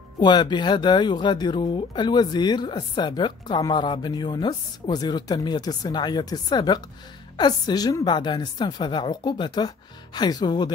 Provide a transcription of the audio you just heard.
وبهذا يغادر الوزير السابق عمارة بن يونس وزير التنمية الصناعية السابق السجن بعد أن استنفذ عقوبته، حيث وضع.